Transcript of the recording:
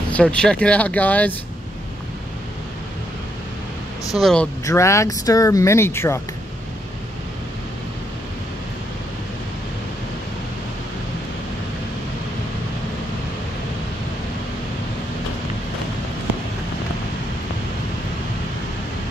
So check it out, guys. It's a little dragster mini truck.